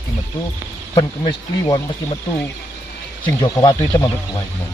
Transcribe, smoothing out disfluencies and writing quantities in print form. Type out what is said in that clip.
Metu ben Kemis Kliwon mesti metu sing jaga watu itu ambek gua iki.